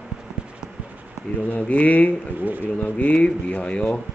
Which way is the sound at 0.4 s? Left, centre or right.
Centre.